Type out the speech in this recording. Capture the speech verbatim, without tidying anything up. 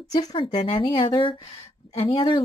Different than any other any other.